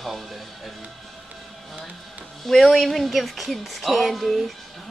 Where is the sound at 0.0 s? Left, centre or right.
Centre.